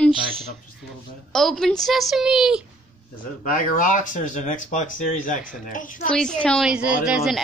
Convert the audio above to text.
Back it up just a little bit. Open sesame! Is it a bag of rocks or is there an Xbox Series X in there? Please tell me that there's an